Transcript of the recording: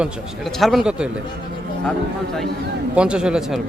50। এটা ছাড়বেন কত হলে? 50 হলে ছাড়বেন।